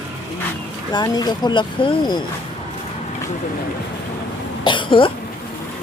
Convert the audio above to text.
ร้านนี้ก็คนละครึ่ง